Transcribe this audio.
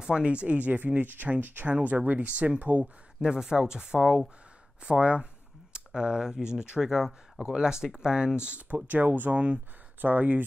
I find these easier if you need to change channels. They're really simple, never fail to fire using the trigger. I've got elastic bands to put gels on. So I use